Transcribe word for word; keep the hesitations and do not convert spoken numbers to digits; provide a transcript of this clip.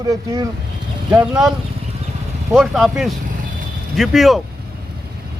येथील general post office G P O.